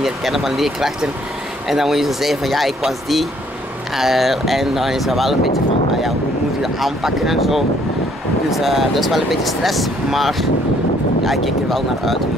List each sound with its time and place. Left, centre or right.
0.0 s speech: centre
6.6 s speech: centre